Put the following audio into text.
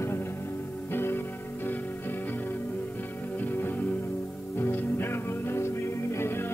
She never lets me in.